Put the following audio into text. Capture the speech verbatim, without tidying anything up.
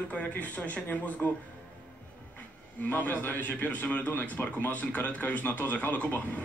Tylko jakieś wstrząsienie mózgu. Mamy, zdaje się, pierwszy meldunek z parku maszyn. Karetka już na torze. Halo, Kuba.